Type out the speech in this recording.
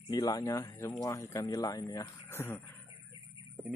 Nilanya semua ikan nila ini ya. Ini.